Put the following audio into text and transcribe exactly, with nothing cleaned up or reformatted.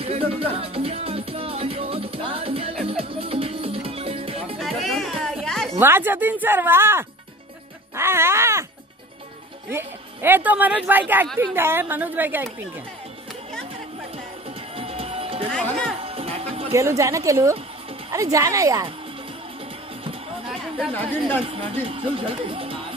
अरे यश। वाह जतीन सर वाह। हाँ हाँ, ये ये तो मनोज भाई का एक्टिंग है, मनोज भाई का एक्टिंग है। क्या फर्क पड़ता है? केलू जाना, केलू, अरे जाना यार। नागिन डांस, नागिन, चल जल्दी।